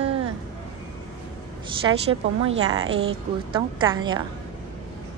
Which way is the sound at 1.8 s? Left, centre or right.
Centre.